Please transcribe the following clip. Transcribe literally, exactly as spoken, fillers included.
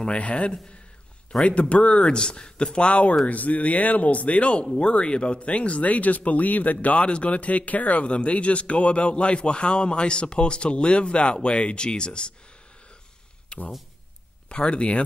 My head. Right? The birds, the flowers, the, the animals, they don't worry about things. They just believe that God is going to take care of them. They just go about life. Well, how am I supposed to live that way, Jesus? Well, part of the answer